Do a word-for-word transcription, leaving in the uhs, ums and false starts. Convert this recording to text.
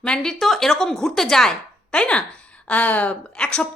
Mandy তো এরকম ঘুরতে যায়, তাই না? এক সপ্তাহ।